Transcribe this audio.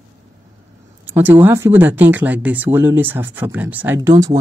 Until we have people that think like this, we'll always have problems. I don't want.